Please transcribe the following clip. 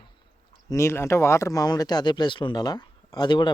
నీళ్ళు అంటే వాటర్ మామూలు అయితే అదే ప్లేస్లో ఉండాలా, అది కూడా.